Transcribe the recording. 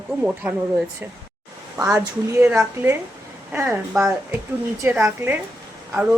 ওঠানো রয়েছে। পা ঝুলিয়ে রাখলে, হ্যাঁ, বা একটু নিচে রাখলে আরও।